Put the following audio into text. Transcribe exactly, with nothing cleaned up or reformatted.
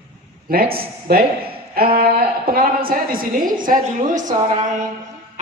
Next, baik. Uh, pengalaman saya di sini, saya dulu seorang.